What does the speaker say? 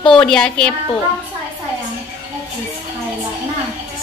Kepo dia, kepo. Saya sayang, lagi highlight na.